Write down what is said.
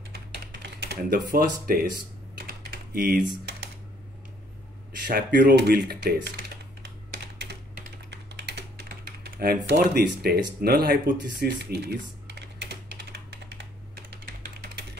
And the first test is Shapiro-Wilk test. And for this test, null hypothesis is